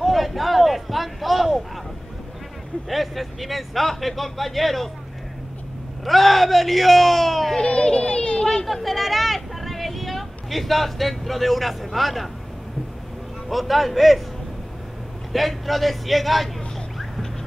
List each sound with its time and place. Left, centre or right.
0.0 s a sound: centre
2.9 s speech: centre
6.0 s speech: centre
7.5 s children playing: left
8.8 s speech: centre
13.5 s speech: centre
15.3 s speech: centre